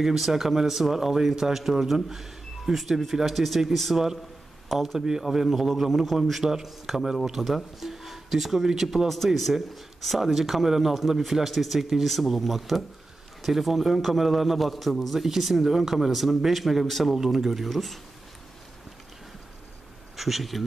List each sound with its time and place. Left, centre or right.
0.0 s a man's voice: centre
4.6 s speech: centre
4.9 s a man's voice: centre
9.1 s a man's voice: centre
15.1 s a man's voice: centre
17.2 s speech: centre
17.6 s a man's voice: centre
20.2 s speech: centre